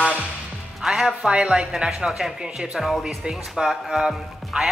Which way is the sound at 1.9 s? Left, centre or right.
Centre.